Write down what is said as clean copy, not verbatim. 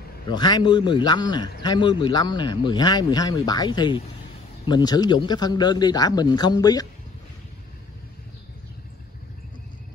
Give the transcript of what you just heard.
Rồi 20 15 nè, 20 15 nè, 12 12 17 thì mình sử dụng cái phân đơn đi đã, mình không biết.